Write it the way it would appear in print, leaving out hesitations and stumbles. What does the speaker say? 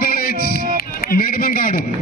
College നെടുമങ്ങാടും.